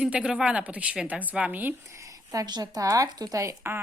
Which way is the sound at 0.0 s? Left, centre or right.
Centre.